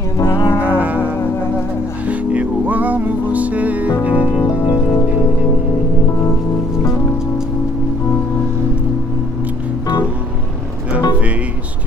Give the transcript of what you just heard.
Eu amo você. Toda vez que